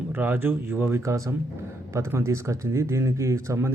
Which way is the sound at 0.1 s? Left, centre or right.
Right.